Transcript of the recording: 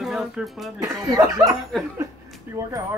Male strip club and show 'em how to do that? You work out hard.